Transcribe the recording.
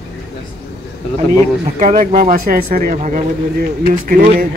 आणि एक तर आता बघू. धक्कादायक बाब अशी आहे सर, या भागामध्ये म्हणजे यूज केलेले.